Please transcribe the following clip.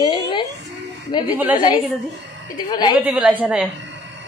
Beautiful eyes na kita di. Beautiful eyes. Beautiful eyes na ya.